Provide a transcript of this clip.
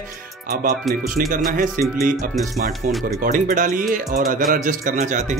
अब आपने कुछ नहीं करना है, सिंपली अपने स्मार्टफोन को रिकॉर्डिंग पे डालिए और अगर एडजस्ट करना चाहते हैं।